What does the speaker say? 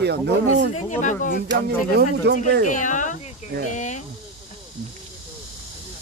너무 선생님하고 제가 문장님 너무 사진 좋은 거예요. 찍을게요. 예. 예.